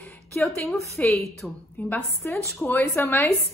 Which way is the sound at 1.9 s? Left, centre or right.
Left.